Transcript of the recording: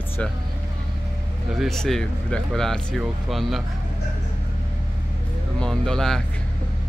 De azért szép dekorációk vannak, mandalák.